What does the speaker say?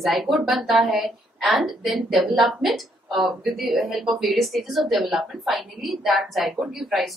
Zygote बनता है, and then development with the help of various stages of development, finally that zygote gives rise.